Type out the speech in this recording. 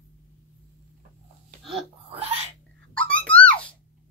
Oh my gosh!